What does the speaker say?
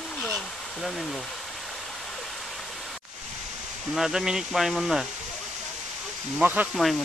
Flamingo. Bunlar da minik maymunlar. Makak maymun.